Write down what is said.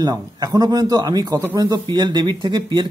নাও এখনো পর্যন্ত আমি কত পর্যন্ত পিএল ডেবিট থেকে পিএল।